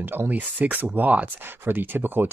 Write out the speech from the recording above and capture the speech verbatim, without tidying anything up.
Only six watts for the typical.